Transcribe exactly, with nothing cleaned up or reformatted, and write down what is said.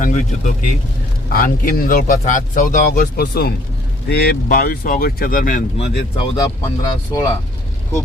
सांगू इच्छितो की आणखीन जवळपास आज चौदा ऑगस्टपासून ते बावीस ऑगस्टच्या दरम्यान, म्हणजे चौदा, पंधरा, सोळा खूप.